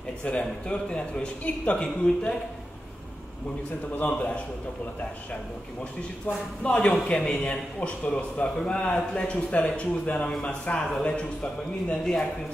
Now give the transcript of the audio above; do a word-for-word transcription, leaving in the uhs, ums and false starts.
Egy szerelmi történetről, és itt akik ültek, mondjuk szerintem az András volt abból a társaságból, aki most is itt van, nagyon keményen ostoroztak, hogy hát lecsúsztál egy csúszdán, ami már százan lecsúsztak, meg minden diákfilm.